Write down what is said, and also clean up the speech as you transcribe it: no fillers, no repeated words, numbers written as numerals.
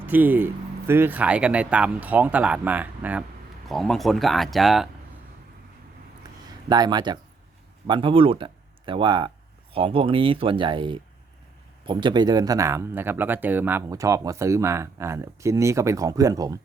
ที่ซื้อขายกันในตามท้องตลาดมานะครับ ของบางคนก็อาจจะ ได้มาจาก บรรพบุรุษแต่ว่าของพวกนี้ส่วนใหญ่ ผมจะไปเดินสนามนะครับ แล้วก็เจอมาผมก็ชอบผมก็ซื้อมาชิ้นนี้ก็เป็นของเพื่อนผม